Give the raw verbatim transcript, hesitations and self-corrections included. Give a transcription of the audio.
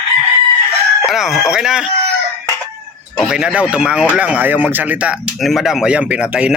Ano, okay na? Okay na daw, tumango lang. Ayaw magsalita ni madam. Ayan, pinatay na.